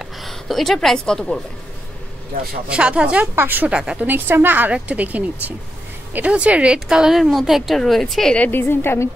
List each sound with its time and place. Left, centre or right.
0.0 s a sound: centre
0.8 s a woman's voice: centre
2.7 s speech: right
3.3 s a woman's voice: right
3.6 s speech: centre
4.0 s a woman's voice: right
4.7 s a woman's voice: right; by 7.2 s centre
7.2 s a woman's voice: centre
8.5 s a woman's voice: left